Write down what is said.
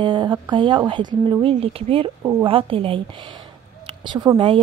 هكايا واحد الملوي اللي كبير وعاطي العين. شوفوا معايا.